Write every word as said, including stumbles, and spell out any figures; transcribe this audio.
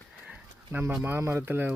நம்ம மாமரத்தில்.